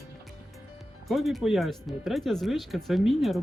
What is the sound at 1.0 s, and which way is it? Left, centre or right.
Speech, centre.